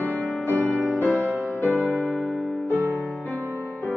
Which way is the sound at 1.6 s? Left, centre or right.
Left.